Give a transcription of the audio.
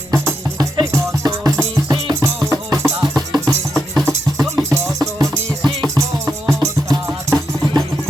গত নিশি কোথা ছিলে তুমি, গত নিশি কোথা ছিলে?